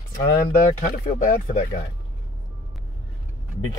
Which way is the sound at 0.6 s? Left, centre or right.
Left.